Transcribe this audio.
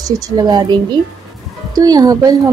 Stitch लगा देंगे। तो यहाँ पर हम।